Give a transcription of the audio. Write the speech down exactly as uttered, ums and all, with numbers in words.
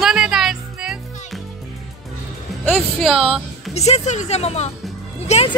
Buna ne dersiniz? Öf ya. Bir şey söyleyeceğim ama. Bu gerçekten.